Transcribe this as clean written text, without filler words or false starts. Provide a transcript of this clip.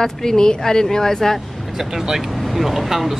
That's pretty neat. I didn't realize that. Except there's a pound of